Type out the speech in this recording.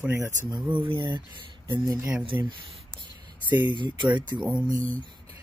When I got to Monrovia, and then have them say drive through only.